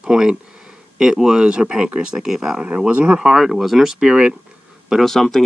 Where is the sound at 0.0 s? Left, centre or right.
Centre.